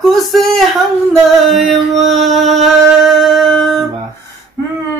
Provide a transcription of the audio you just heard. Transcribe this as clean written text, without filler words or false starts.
کوسے ہم نہ یما۔ واہ۔